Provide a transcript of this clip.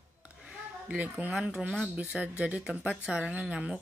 Di lingkungan rumah bisa jadi tempat sarangnya nyamuk.